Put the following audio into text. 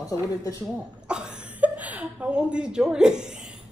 So what is it that you want? I want these Jordans.